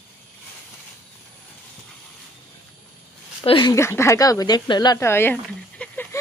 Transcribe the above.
Bưng cả ta có của dân lửa lo trời.